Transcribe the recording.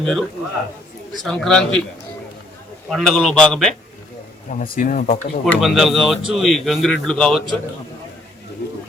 మీరు సంక్రాంతి పండుగలో భాగమే కోడి పందాలు కావచ్చు, ఈ గంగిరెడ్లు కావచ్చు.